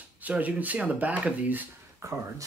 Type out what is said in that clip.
So as you can see on the back of these cards,